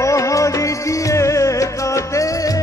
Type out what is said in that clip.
সঁহাৰি দিয়ে তাতে।